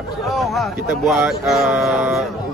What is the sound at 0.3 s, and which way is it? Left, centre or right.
Speech, centre.